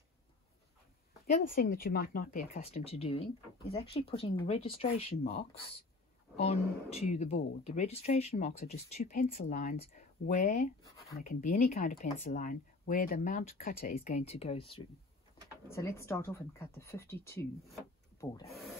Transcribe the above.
The other thing that you might not be accustomed to doing is actually putting registration marks onto the board. The registration marks are just two pencil lines where, and they can be any kind of pencil line, where the mount cutter is going to go through. So let's start off and cut the 52 border.